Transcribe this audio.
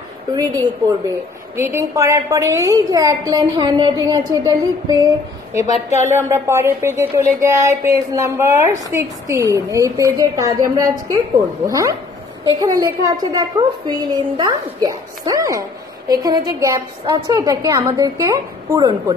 Reading পড়বে। Reading পড়ার পরে এই যে এক line hand writing আছে, এটা লিখবে। এবার চলো আমরা পরের পেজে চলে যাই, পেজ নাম্বার 16। এই পেজের কাজ আমরা আজকে করব। হ্যাঁ, এখানে লেখা আছে দেখো, fill in the gaps. হ্যাঁ, এখানে যে গ্যাপস আছে এটাকে আমাদেরকে পূরণ করতে।